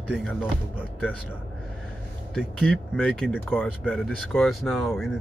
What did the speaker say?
Thing I love about Tesla, they keep making the cars better. This car is now in